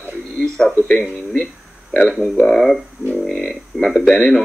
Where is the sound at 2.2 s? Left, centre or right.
Centre.